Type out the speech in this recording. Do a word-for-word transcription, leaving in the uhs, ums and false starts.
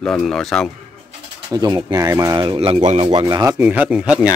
Lên rồi xong. Nói chung một ngày mà lần quần lần quần là hết hết hết ngày.